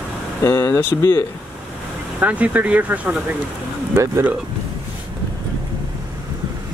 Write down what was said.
And that should be it. 1938 first one, I think. Bet that up.